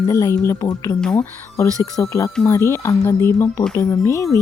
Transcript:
லைவில் போட்டிருந்தோம். ஒரு 6 o'clock மாதிரி அங்கே தீபம் போட்டதுமே.